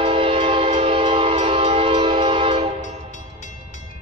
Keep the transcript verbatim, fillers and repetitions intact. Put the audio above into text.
(no speech)